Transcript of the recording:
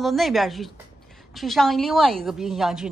到那边去，去上另外一个冰箱去。